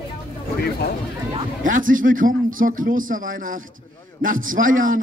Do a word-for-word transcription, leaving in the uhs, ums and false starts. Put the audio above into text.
Herzlich willkommen zur Klosterweihnacht. Nach zwei Jahren.